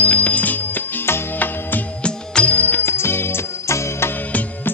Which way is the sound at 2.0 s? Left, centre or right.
Centre.